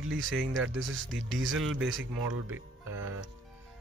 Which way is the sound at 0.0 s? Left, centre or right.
Right.